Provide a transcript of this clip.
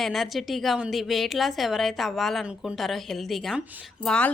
ఎనర్జెటిక్గా ఉంది. Weight loss ఎవరైతే అవ్వాలనుకుంటారో హెల్తీగా వాళ్ళు.